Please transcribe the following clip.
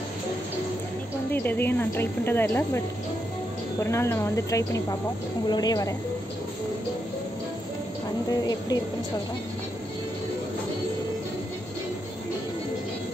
இன்றைக்கி வந்து இது எதையும் நான் ட்ரை பண்ணுறதா இல்லை, பட் ஒரு நாள் நம்ம வந்து ட்ரை பண்ணி பார்ப்போம். உங்களோடய வரேன், வந்து எப்படி இருக்குன்னு சொல்கிறேன்.